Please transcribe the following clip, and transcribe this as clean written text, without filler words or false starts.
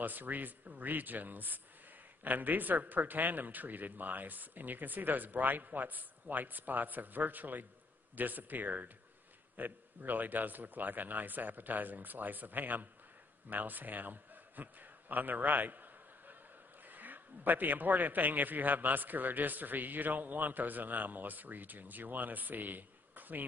Regions. And these are Protandim treated mice, and you can see those bright white spots have virtually disappeared. It really does look like a nice appetizing slice of ham, mouse ham, on the right. But the important thing, if you have muscular dystrophy, you don't want those anomalous regions. You want to see clean